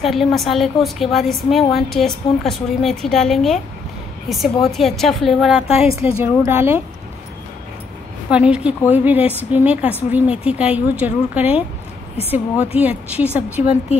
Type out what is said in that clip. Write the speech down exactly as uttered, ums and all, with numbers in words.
कर ले मसाले को। उसके बाद इसमें वन टीस्पून कसूरी मेथी डालेंगे। इससे बहुत ही अच्छा फ्लेवर आता है, इसलिए ज़रूर डालें। पनीर की कोई भी रेसिपी में कसूरी मेथी का यूज़ ज़रूर करें, इससे बहुत ही अच्छी सब्जी बनती है।